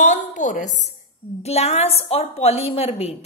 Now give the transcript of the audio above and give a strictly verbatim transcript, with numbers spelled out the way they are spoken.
Non-porous glass or polymer beads.